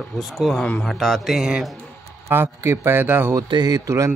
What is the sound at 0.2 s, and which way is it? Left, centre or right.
A man's voice, centre.